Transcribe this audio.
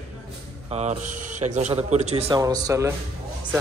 আর একজনের সাথে পরিচয় হয়েছে আমার হোস্টেলে।